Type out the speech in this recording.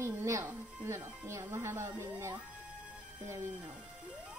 Be middle. Middle. Yeah, how about be middle? It's gonna be middle.